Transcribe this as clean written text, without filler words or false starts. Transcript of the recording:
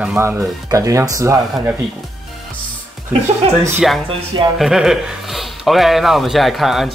他妈的，感觉像痴汉，看人家屁股，真香，真香。 OK，那我们先来看安。